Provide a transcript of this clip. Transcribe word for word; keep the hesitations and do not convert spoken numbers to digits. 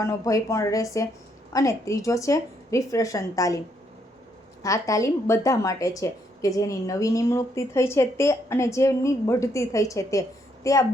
ભય પણ રહેશે. અને ત્રીજો છે રિફ્રેશન તાલીમ. આ તાલીમ બધા માટે છે કે જેની નવી નિમણૂક થઈ છે તે અને જેની બઢતી થઈ છે તે તે આ.